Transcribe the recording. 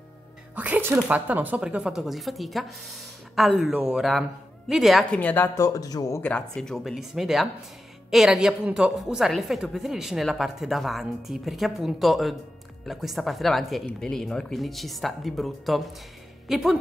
Ok, ce l'ho fatta, non so perché ho fatto così fatica. Allora, l'idea che mi ha dato Joe, grazie Joe, bellissima idea, era di appunto usare l'effetto Petri dish nella parte davanti, perché appunto questa parte davanti è il veleno e quindi ci sta di brutto. Il punto